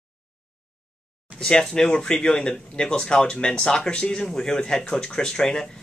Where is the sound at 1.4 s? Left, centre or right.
Left.